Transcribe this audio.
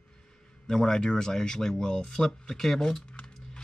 Then what I do is I usually will flip the cable.